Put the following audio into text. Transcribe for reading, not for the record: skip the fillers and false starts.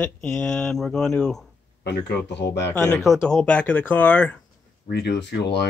And we're going to undercoat the whole back end. Undercoat the whole back of the car. Redo the fuel line.